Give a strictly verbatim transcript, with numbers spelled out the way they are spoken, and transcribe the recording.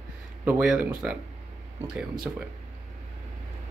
Lo voy a demostrar. Ok, ¿dónde se fue?